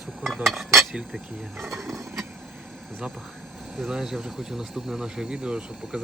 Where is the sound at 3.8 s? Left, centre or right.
Centre.